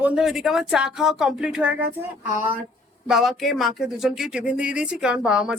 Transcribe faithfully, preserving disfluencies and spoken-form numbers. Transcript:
বন্ধুরা, এদিকে আমার চা খাওয়া কমপ্লিট হয়ে গেছে, আর বাবাকে মাকে দুজনকেই টিফিন দিয়ে দিয়েছি, কারণ বাবা মা।